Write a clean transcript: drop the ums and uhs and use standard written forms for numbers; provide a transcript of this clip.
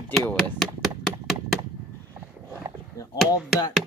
Deal with. Now all that